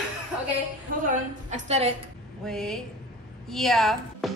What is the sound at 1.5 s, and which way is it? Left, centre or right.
Speech, centre.